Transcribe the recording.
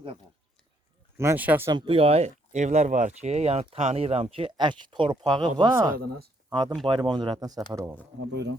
Mən şəxsən bu yay evlər var ki, yəni tanıyıram ki, torpağı var. Soyadınız? Adım Bayramov Nurəddin Səfəroğlu. Ha, buyurun.